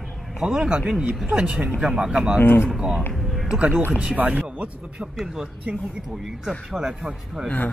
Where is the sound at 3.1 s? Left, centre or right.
Centre.